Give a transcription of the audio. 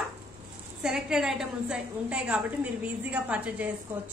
Selected item ఉంటాయి కాబట్టి మీరు ఈజీగా పర్చేజ్ చేసుకోవచ్చు.